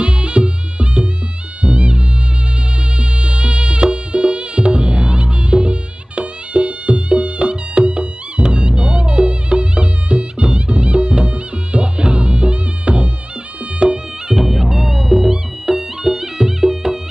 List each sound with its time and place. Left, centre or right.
0.0 s music: right
14.3 s music: centre